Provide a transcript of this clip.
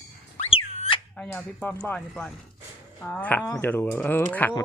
อันนี้พี่ปอนบ้านนี่ปอน อ๋อ ขากมันจะรู้ว่าเออขากมัน